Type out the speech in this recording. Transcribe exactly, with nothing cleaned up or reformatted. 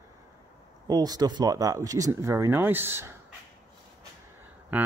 All stuff like that, which isn't very nice.